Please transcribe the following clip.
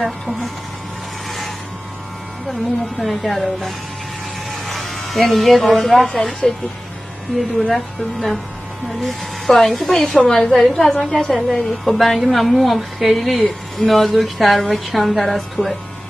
تو هم مو مخ نکرده بودم، یعنی یه دور رفت، یه دور رفته بودم، ولی با اینکه با یه شماره داریم تو از من کچل داری. خب برای اینکه من موام خیلی نازکتر و کمتر از توه.